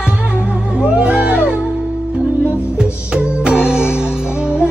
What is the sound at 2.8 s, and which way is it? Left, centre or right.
Music, centre.